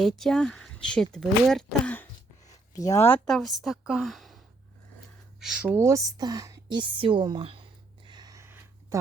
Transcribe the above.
Третя, четверта, п'ята ось така, шоста і сьома.